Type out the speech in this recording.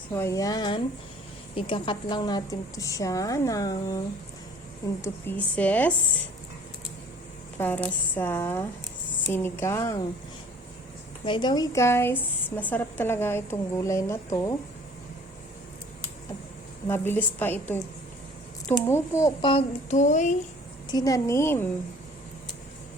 So, ayan. Ika-cut lang natin to siya ng into pieces para sa sinigang. By the way guys, masarap talaga itong gulay na to. At mabilis pa ito tumubo pag ito'y tinanim.